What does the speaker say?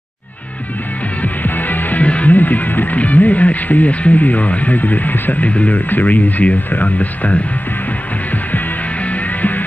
Maybe actually, yes, maybe you're right. Maybe certainly the lyrics are easier to understand.